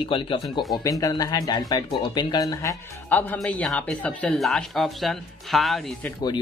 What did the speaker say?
Call के option को open करना है, डायल पैड को ओपन करना है। अब हमें यहाँ पे सबसे last option hard reset code.